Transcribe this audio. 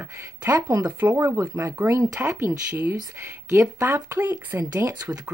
Tap on the floor with my green tapping shoes. Give 5 clicks and dance with